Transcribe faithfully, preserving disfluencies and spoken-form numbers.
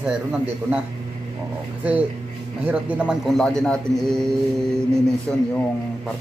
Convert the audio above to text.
Pasahero nandito na. Oo, kasi mahirap din naman kung lagi nating i-mention yung.